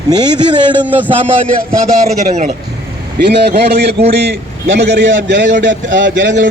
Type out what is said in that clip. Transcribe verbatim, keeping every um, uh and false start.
നീതി നേടുന്ന സാമാന്യ സാധാരണ ജനങ്ങൾ ഇന്ന് കോടതിയിൽ കൂടി നമുക്കറിയാം, ജനങ്ങളുടെ ആ, ജനങ്ങളുടെ.